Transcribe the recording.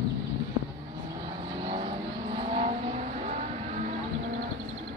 (no speech)